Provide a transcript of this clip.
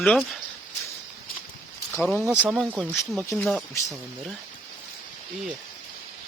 Oğlum. Karonga saman koymuştum. Bakayım ne yapmış samanları. İyi.